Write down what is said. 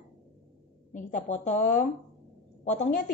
Ini kita potong. Potongnya